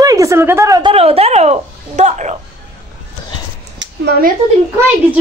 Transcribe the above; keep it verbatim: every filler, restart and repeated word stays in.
কই গেছিল? দাঁড়াও দাঁড়াও দাঁড়াও দাঁড়াও, মামি এতদিন কই গেছিল?